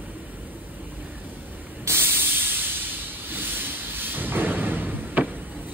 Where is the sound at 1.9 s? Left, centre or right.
Right.